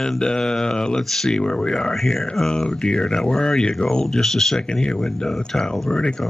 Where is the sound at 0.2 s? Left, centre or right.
Centre.